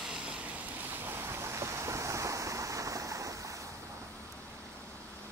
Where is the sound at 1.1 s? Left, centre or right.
Right.